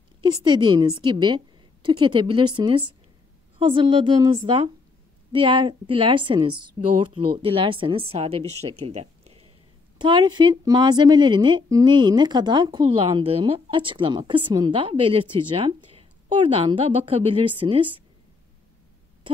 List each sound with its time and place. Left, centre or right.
0.2 s a woman's voice: centre
8.5 s speech: right
8.8 s a woman's voice: right